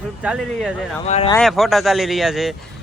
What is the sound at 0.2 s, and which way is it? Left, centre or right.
Speech, centre.